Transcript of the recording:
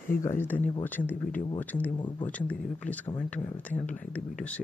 Hey guys, then you watching the video, watching the movie, watching the review, please comment me everything and like the video.